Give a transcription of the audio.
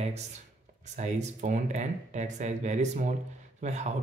Text size, font and text size very small. So how